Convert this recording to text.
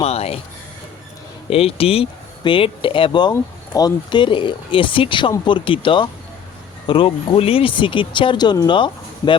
কমায়। এইটি পেট এবং অন্ত্রের অ্যাসিড সম্পর্কিত রোগগুলির চিকিৎসার জন্য।